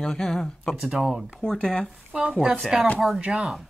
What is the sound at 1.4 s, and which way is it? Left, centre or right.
Speech, centre.